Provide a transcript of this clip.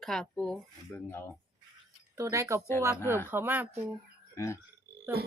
ค่ะปู่ ให้เบิ่งเอา ตัวใดก็ปู่ว่าเพิ่มเข้ามาปู่ ฮะ เพิ่ม